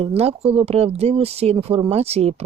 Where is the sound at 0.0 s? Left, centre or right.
Right.